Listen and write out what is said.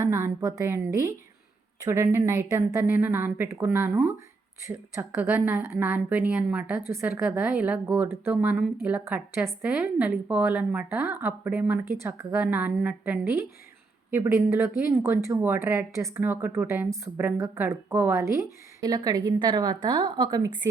నానిపోతాయండి. చూడండి, నైట్ అంతా నేను నానపెట్టుకున్నాను, చక్కగా నానిపోయినాయి అనమాట. చూసారు కదా, ఇలా గోరుతో మనం ఇలా కట్ చేస్తే నలిగిపోవాలన్నమాట. అప్పుడే మనకి చక్కగా నానినట్టండి. ఇప్పుడు ఇందులోకి ఇంకొంచెం వాటర్ యాడ్ చేసుకుని ఒక 2 టైమ్స్ శుభ్రంగా కడుక్కోవాలి. ఇలా కడిగిన తర్వాత ఒక మిక్సీ